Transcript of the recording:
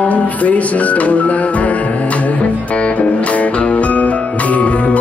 Faces don't lie.